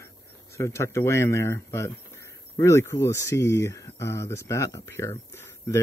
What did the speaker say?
Sort of tucked away in there, but really cool to see this bat up here.